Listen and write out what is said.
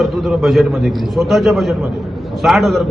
तरतूद बजेटमध्ये केली, स्वतःच्या बजेटमध्ये 60,000.